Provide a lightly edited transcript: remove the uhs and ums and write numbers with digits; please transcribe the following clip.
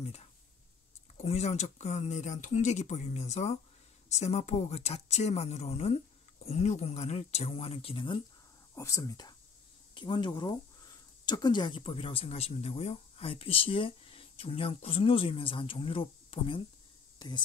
공유자원 접근에 대한 통제 기법이면서 semaphore 그 자체만으로는 공유 공간을 제공하는 기능은 없습니다. 기본적으로 접근 제어 기법이라고 생각하시면 되고요. IPC의 중요한 구성 요소이면서 한 종류로 보면 되겠습니다.